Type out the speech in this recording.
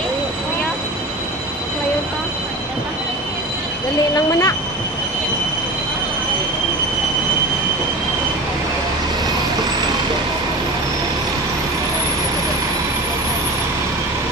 Kuya. Baklayon ta. Dali lang man na.